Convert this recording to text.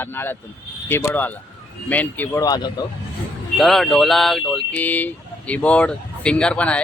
अर्नाळ्यातून कीबोर्डवाला, main keyboard वाजवतो. तर ढोलक, ढोलकी, कीबोर्ड, सिंगर पण आहे.